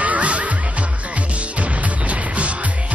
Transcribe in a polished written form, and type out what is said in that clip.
(no speech)